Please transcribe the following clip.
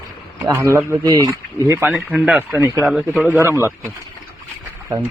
या हल्लातलं जे हे पाणी थंड असतं आणि इकडे आलं की थोडं गरम लागतं, कारण.